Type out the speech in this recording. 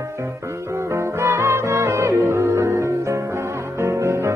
色がエル。